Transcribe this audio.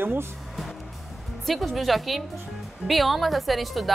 Ciclos biogeoquímicos, biomas a serem estudados.